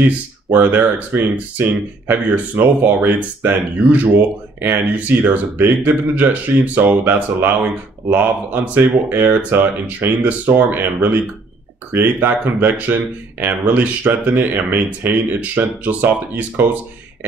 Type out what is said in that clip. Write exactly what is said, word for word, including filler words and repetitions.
East, where they're experiencing heavier snowfall rates than usual. And you see there's a big dip in the jet stream, so that's allowing a lot of unstable air to entrain the storm and really create that convection and really strengthen it and maintain its strength just off the East Coast.